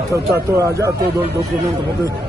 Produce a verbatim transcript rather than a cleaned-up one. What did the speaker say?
Está todo allá, todo el documento, porque.